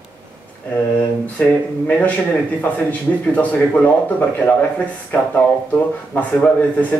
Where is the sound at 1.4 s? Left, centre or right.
Centre.